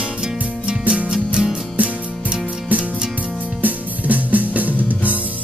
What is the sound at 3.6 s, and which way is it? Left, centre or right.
Music, right.